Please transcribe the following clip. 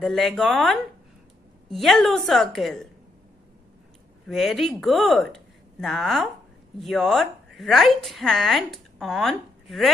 The leg on yellow circle. Very good. Now your right hand on red.